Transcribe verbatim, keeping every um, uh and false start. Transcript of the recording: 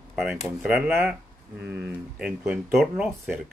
Para encontrarla mmm, en tu entorno cercano.